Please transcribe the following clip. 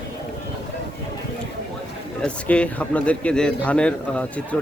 আজকে আপনাদেরকে যে ধানের চিত্র।